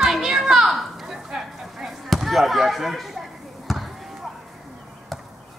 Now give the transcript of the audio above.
My hero! Good job, Jackson.